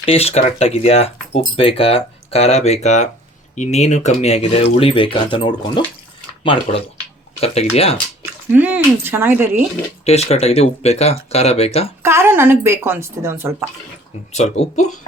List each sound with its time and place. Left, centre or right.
0.0 s speech: left
8.2 s speech: centre
10.0 s speech: left
12.0 s speech: centre
14.3 s speech: left